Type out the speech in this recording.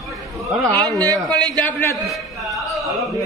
અરે હારું. નેપાળી જાગનાથ.